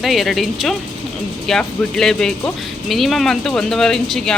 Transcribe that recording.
2 ಇಂಚು gap ಬಿಡಲೇಬೇಕು. Minimum ಅಂತೂ 1.5 ಇಂಚು gap.